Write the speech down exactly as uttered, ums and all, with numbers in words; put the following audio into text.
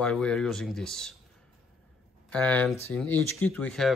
Why we are using this. And in each kit we have